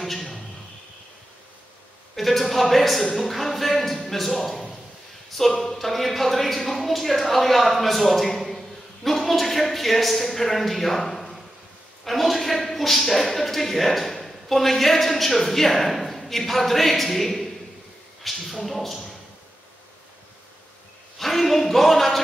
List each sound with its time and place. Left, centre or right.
0.0 s a sound: centre
2.1 s a man's voice: centre
21.2 s speech: centre